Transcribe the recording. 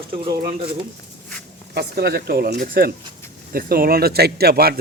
ওলানটা দেখুন, first class একটা ওলান, দেখছেন? দেখছেন ওলানটা চারটা বার।